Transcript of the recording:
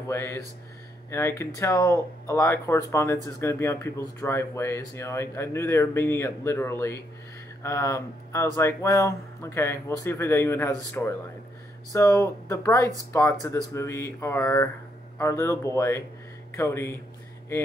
And I can tell a lot of correspondence is going to be on people's driveways. You know, I knew they were meaning it literally. I was like, well, okay, we'll see if it even has a storyline. So the bright spots of this movie are our little boy, Cody,